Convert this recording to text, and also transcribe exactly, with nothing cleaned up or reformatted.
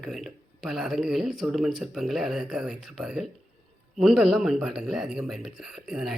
வேண்டும். பல அரங்குகளில் சுடுமண் சிற்பங்களை அழகுக்காக வைத்திருப்பார்கள். முன்பெல்லாம் மண்பாண்டங்களை அதிகம் பயன்படுத்தினார்கள். இதனால்.